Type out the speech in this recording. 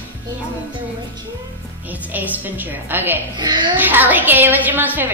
Hamilton. The Witcher? It's Ace Ventura. Okay. Allie Katie, what's your most favorite